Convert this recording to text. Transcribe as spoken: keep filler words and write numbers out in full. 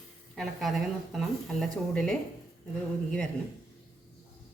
ഇളക്കാതെ നിർത്തണം. നല്ല ചൂടിൽ ഇത് ഉരുകി വരണം.